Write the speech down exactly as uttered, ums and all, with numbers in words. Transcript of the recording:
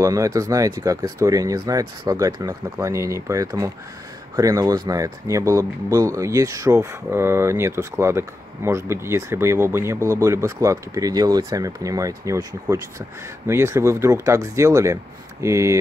Но это, знаете, как история не знает сослагательных наклонений, поэтому хрен его знает. Не было, был, есть шов, э, нету складок. Может быть, если бы его бы не было, были бы складки. Переделывать, сами понимаете, не очень хочется. Но если вы вдруг так сделали и